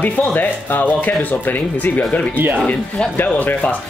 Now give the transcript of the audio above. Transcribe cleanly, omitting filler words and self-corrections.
Before that, while Cap is opening, you see we are going to be eating again. Yep. That was very fast.